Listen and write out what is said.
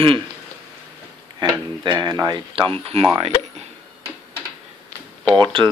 And then I dump my bottle.